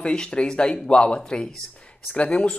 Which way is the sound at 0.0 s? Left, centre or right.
Left.